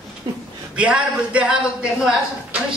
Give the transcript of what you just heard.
बिहार देखाएको देख्नु भएको छ?